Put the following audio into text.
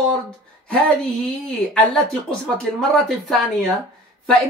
هذه التي قصفت للمرة الثانية. فإن.